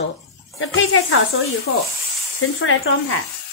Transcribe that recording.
这配菜炒熟以后，盛出来装盘。